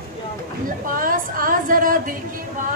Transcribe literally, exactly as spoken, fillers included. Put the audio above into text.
पास आ ज़रा दिल की बात।